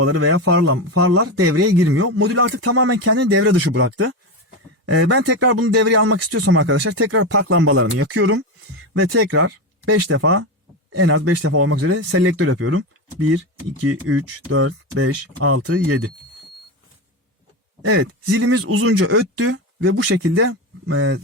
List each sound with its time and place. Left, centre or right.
0.0 s speech: right
17.8 s speech: right